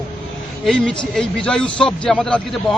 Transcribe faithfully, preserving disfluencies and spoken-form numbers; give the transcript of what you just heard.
এই মিছিল, এই বিজয় উৎসব যে আমাদের আজকে যে।